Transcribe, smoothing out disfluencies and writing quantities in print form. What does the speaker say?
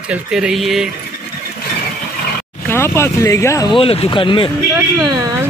चलते रहिए। कहाँ पास ले गया वो दुकान में?